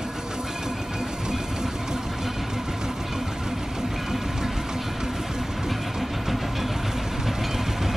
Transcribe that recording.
(no speech)